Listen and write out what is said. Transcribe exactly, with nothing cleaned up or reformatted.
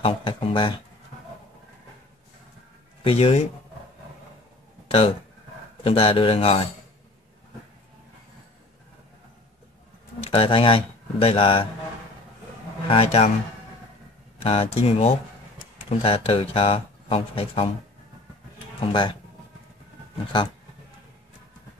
không phẩy không ba. Phía dưới trừ, chúng ta đưa ra ngoài. Đây thấy ngay, đây là hai trăm chín mươi mốt, chúng ta trừ cho không phẩy không không ba không.